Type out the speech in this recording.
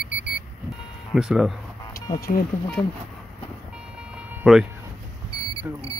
De este lado. Ah, chinga, entonces, ¿cómo? Por ahí.